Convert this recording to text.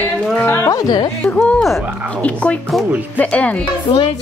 マジですごい。一個一個で円上。